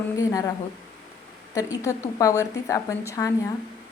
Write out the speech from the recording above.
घेणार आहोत. तर इथं तुपावरतीच आपण छान ह्या.